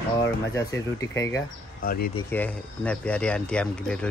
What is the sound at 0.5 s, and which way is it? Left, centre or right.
Speech, centre.